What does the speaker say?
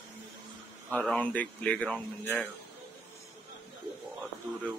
Around एक playground बन जाएगा। बहुत दूर है।